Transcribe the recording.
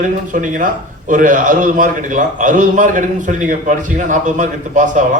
எடுக்கணும்னு சொன்னீங்கன்னா ஒரு 60 மார்க் எடுக்கலாம். 60 மார்க் எடுக்கணும்னு சொல்லி நீங்க படிச்சீங்கன்னா 40 மார்க் எடுத்து பாஸ் ஆகலாம்.